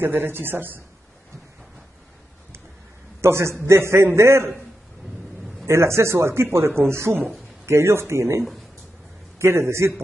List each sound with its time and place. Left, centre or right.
0.0 s a man's voice: right
3.2 s a man's voice: right
5.7 s speech: right